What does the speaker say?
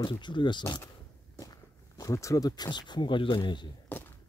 좀 줄이겠어. 그렇더라도 필수품 가지고 다녀야지.